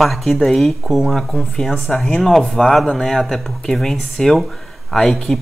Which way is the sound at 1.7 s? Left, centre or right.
Centre.